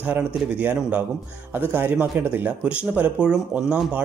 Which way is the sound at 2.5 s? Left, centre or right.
Centre.